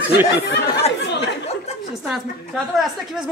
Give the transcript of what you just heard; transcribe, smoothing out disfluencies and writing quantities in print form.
16 minut. Přátelé, já si taky vezmu.